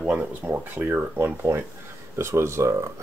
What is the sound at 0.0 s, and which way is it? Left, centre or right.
Speech, right.